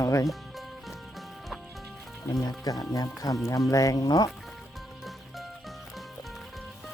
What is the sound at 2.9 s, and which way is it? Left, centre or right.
Speech, left.